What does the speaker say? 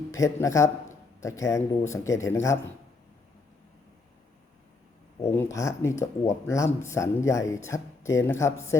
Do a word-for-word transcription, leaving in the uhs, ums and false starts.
เพชรนะครับตะแคงดูสังเกตเห็นนะครับ องค์พระนี่จะอวบล่ำสันใหญ่ชัดเจนนะครับเส้น